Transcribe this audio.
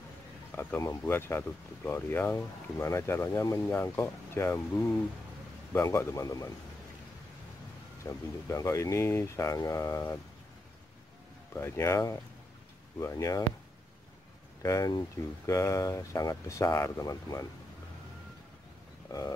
atau membuat satu tutorial gimana caranya menyangkok jambu Bangkok teman-teman. Jambu Bangkok ini sangat banyak buahnya dan juga sangat besar teman-teman.